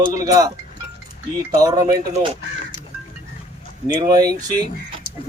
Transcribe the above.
రోజులుగా ఈ టోర్నమెంట్ను నిర్వహించి.